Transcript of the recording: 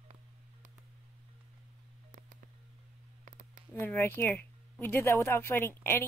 And then right here. We did that without fighting any